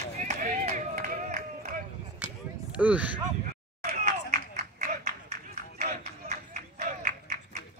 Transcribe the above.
Oof.